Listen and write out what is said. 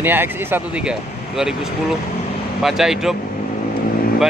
Ini XI 13 2010, pajak hidup, ban.